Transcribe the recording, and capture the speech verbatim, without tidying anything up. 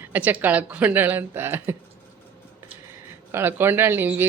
ಅಚ್ಚ, ಕಳ್ಕೊಂಡಳಂತ, ಕಳ್ಕೊಂಡಾಳ ನಿಂಬೆ.